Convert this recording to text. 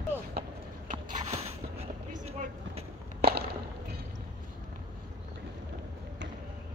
Easy point.